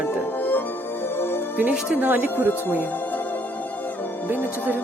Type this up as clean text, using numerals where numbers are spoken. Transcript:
Güneşte nane kurutmayı. Ben acıların.